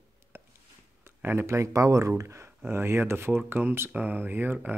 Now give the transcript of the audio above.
And applying power rule, here the 4 comes here.